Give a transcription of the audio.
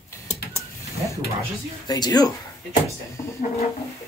They have garages here? They do. Interesting.